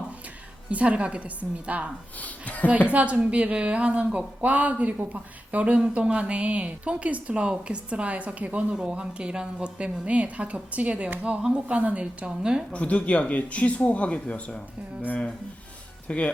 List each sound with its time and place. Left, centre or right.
0.7 s speech: right
2.2 s a woman's voice: left
2.6 s speech: right
8.7 s speech: centre
12.4 s speech: centre
12.7 s speech: left
16.0 s speech: left